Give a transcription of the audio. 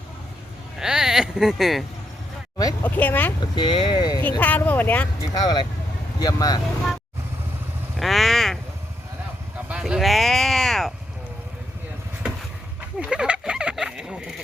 เอ้ย โอเคไหม โอเค กินข้าวหรือเปล่าวันเนี้ย กินข้าวอะไร เยี่ยมมาก อ่า มาแล้วกลับบ้าน ถึงแล้ว โอ้เดี๋ยวเรียน